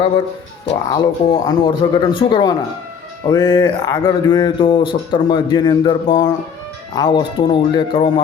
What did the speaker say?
બરાબર? તો આ લોકો આનું અર્થઘટન શું કરવાના? હવે આગળ જોઈએ તો 17મા અધ્યાયની અંદર પણ આ વસ્તુનો ઉલ્લેખ કરવામાં.